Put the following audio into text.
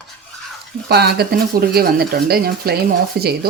പാകത്തിന് കുറുകി വന്നിട്ടുണ്ട്. ഞാൻ ഫ്ലെയിം ഓഫ് ചെയ്തു.